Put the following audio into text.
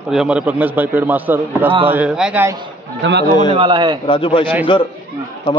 और ये हमारे प्रज्ञेश भाई पेड मास्टर, विकास भाई है। Hi guys, धमाका होने वाला है। राजू भाई सिंगर।